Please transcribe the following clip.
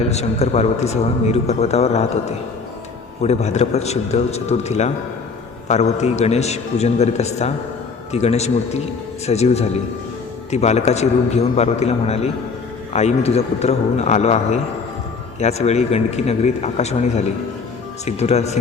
शंकर पार्वतीसह मेरू पर्वतावर राहत होते. पुढे भाद्रपद शुद्ध चतुर्थीला पार्वती गणेश पूजन करीत असता ती गणेशमूर्ती सजीव झाली. ती बालकाचे रूप घेऊन पार्वतीला म्हणाली, आई, मी तुझा पुत्र होऊन आलो आहे. याचवेळी गंडकी नगरीत आकाशवाणी झाली.